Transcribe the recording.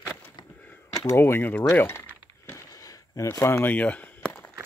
Rolling of the rail. And it finally